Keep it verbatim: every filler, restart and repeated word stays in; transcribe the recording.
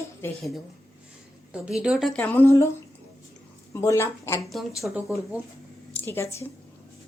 রেখে দেবো। তো ভিডিওটা কেমন হলো বললাম একদম ছোট করব, ঠিক আছে।